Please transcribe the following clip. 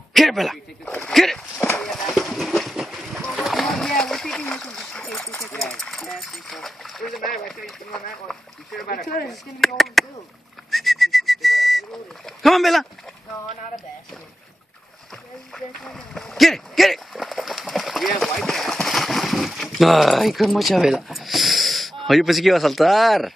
Get it, Bella. Get it. No, yeah, we're taking this one just in case we take that basket and stuff. What does it matter? Why can't we just put it on that one? You sure about Because it's gonna be overfilled. Come on, Bella. No, not a basket. Get it, get it. We have white bass. Ay, qué mucha Bella. Oye, yo pensé que iba a saltar.